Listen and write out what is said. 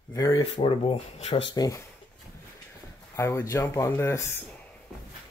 Very affordable, trust me. I would jump on this.